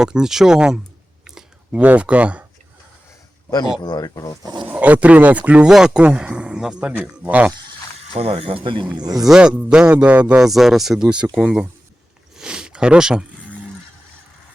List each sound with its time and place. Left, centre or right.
0.0 s speech: centre
1.2 s clicking: centre
3.8 s speech: left
4.7 s speech: centre
8.6 s speech: right
9.2 s speech: centre
10.5 s speech: centre
12.4 s a sound: centre